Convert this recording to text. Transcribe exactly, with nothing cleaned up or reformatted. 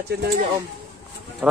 Channelnya Om.